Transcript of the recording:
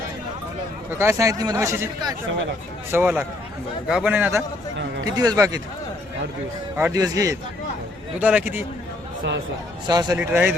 तर काय सांगितली किंमत म्हशीची? 1.25 लाख. 1.25 लाख. बरं, गाभण आहे ना आता? किती दिवस बाकी आहेत? 8 दिवस. 8 दिवस घेत. दुधाला किती? 6-6. 6-6 लिटर आहे.